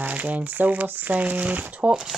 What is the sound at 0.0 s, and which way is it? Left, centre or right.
Speech, right.